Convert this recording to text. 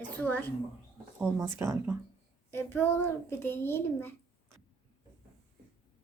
Su var. Olmaz galiba. Bir olur, bir deneyelim mi?